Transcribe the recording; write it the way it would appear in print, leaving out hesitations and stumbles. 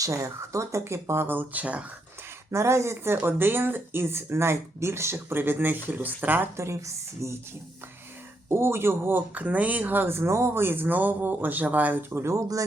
Чех. Хто такий Павел Чех? Наразі це один із найбільших провідних ілюстраторів в світі. У його книгах знову і знову оживають улюблені.